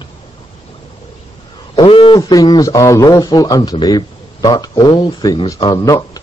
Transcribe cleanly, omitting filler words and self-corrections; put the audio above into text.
All things are lawful unto me, but all things are not